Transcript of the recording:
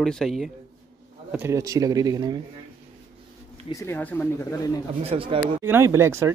थोड़ी सही है, थोड़ी अच्छी लग रही है दिखने में, इसलिए यहाँ से मन नहीं करता लेने का। अपने सब्सक्राइबर ना ब्लैक शर्ट।